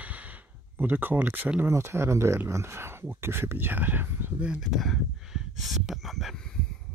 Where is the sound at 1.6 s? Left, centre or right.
Right.